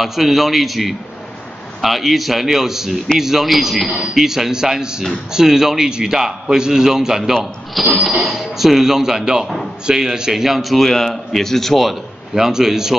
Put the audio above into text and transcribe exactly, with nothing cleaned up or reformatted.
顺时钟力矩啊一乘六十，逆时钟力矩一乘三十，顺时钟力矩大，会顺时钟转动，顺时钟转动，所以呢选项 D 呢也是错的，选项 D 也是错。